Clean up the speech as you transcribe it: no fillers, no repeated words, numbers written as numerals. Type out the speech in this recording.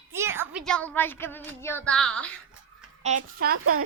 Yapacağız başka bir videoda. Evet, son.